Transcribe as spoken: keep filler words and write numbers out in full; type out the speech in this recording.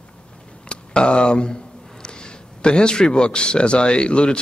Um, the history books, as I alluded to.